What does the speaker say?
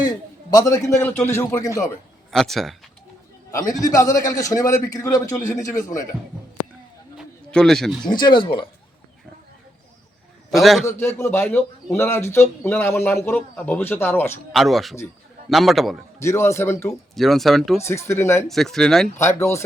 বাজারে কিনতে গেলে 40-এর উপরে কিনতে হবে। আচ্ছা। আমি যদি বাজারে কালকে শনিবারে বিক্রি করি, আমি 40-এর নিচে বেচবো না এটা। 40-এর নিচে। নিচে বেচবো না। তো আমার কথা যে কোনো ভাই লোক, ওনারা জিতক, ওনারা আমার নাম করুক, আর ভবিষ্যতে আরো আসুক। আরও আসুক। জি। নাম্বারটা বলেন। 0172 0172 639 639 5।